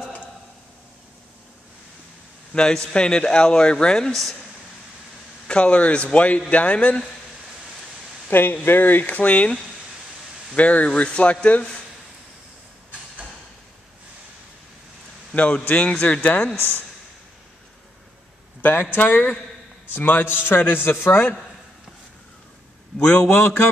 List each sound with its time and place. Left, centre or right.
2.5 s speech: centre
5.5 s a man's voice: left
8.3 s a man's voice: left
15.3 s a man's voice: left
16.5 s a man's voice: left
18.6 s a man's voice: left
22.9 s speech: centre
23.4 s a man's voice: left